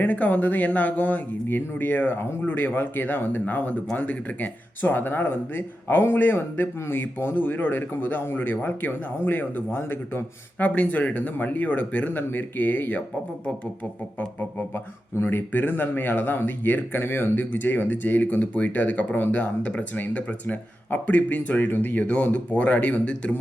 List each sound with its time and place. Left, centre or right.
0.0 s speech: left
10.6 s speech: left
15.2 s speech: left